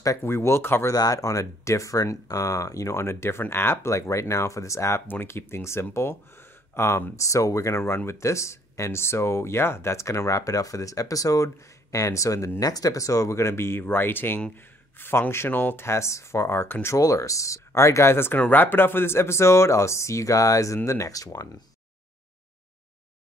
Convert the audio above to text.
We will cover that on a different app. Like right now for this app, I want to keep things simple. So we're going to run with this. And so, yeah, that's going to wrap it up for this episode. And so in the next episode, we're going to be writing functional tests for our controllers. All right, guys, that's going to wrap it up for this episode. I'll see you guys in the next one.